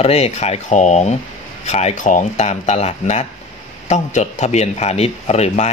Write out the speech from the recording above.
เร่ขายของ ขายของตามตลาดนัด ต้องจดทะเบียนพาณิชย์หรือไม่